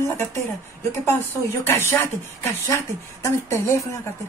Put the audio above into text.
La cartera. Yo, ¿qué pasó? Y yo, cállate, cállate, dame el teléfono y la cartera.